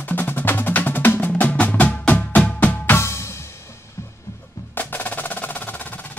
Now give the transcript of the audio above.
(no speech)